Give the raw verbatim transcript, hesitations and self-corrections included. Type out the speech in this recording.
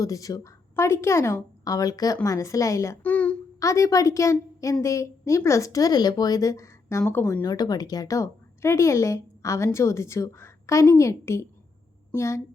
ചോദിച്ചു. പഠിക്കാനോ? അവൾക്ക് മനസ്സിലായില്ല. ഉം, അതേ പഠിക്കാൻ. എന്തേ, നീ പ്ലസ് ടു വരെയല്ലേ പോയത്? നമുക്ക് മുന്നോട്ട് പഠിക്കാട്ടോ, റെഡിയല്ലേ? അവൻ ചോദിച്ചു. കനി ഞെട്ടി. ഞാൻ.